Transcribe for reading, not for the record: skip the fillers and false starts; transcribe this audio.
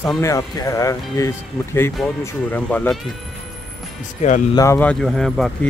सामने आपके है ये मिठाई बहुत मशहूर है अम्बाला की। इसके अलावा जो है बाकी।